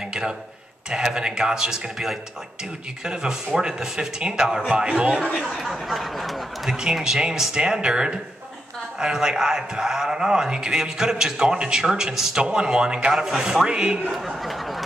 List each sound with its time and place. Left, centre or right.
0.8 s a man's voice: centre
5.6 s a man's voice: centre
13.1 s a man's voice: centre
14.1 s a sound: centre